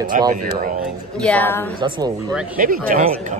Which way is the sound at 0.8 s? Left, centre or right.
Centre.